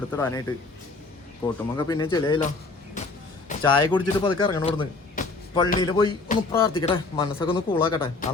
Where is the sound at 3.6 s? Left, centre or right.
Centre.